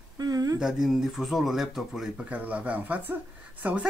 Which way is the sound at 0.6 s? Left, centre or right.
Centre.